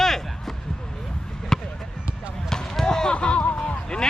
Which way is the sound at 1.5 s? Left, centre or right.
Centre.